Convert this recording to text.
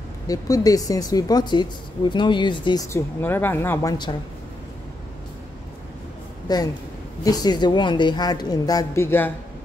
They put this since we bought it, we've not used this too. Nọrọ ebe a na-agba nchara. Then this is the one they had in that bigger.